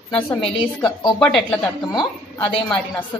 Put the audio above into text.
నస మెలీస్క ఒబ్బట్టు ఎట్లా తడతామో అదే మరి నస.